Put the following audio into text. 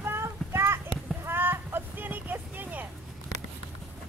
KXH od stěny ke stěně.